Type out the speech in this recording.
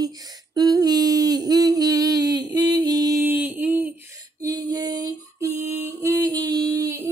E E E E E E E E.